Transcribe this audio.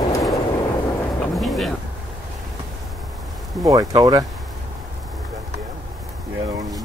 Kom lige der. Boy, Coda. Yeah, the one.